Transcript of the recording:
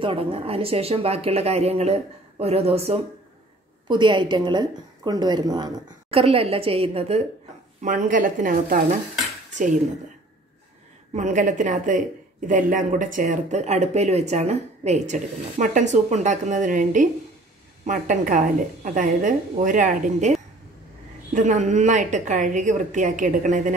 തുടങ്ങുക. അതിനുശേഷം ബാക്കിയുള്ള കാര്യങ്ങൾ ഓരോ ദിവസവും പുതിയ ഐറ്റങ്ങൾ കൊണ്ടുവരുന്നതാണ്. കുക്കറിലല്ല ചെയ്യുന്നത്, മൺകലത്തിനകത്താണ് ചെയ്യുന്നത്. മൺകലത്തിനകത്ത് ഇതെല്ലാം കൂടെ ചേർത്ത് അടുപ്പയിൽ വെച്ചാണ് വേവിച്ചെടുക്കുന്നത്. മട്ടൺ സൂപ്പ് ഉണ്ടാക്കുന്നതിന് വേണ്ടി മട്ടൺ കാല്, അതായത് ഒരാടിന്റെ ഇത് നന്നായിട്ട് കഴുകി വൃത്തിയാക്കി എടുക്കണം. ഇതിന്.